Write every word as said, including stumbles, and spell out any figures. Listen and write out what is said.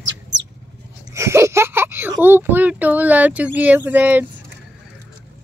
वो पूरी टोल आ चुकी है फ्रेंड्स।